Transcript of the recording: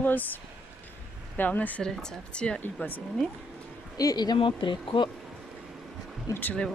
Ulaz, wellness recepcija i bazeni. I idemo preko, znači levo.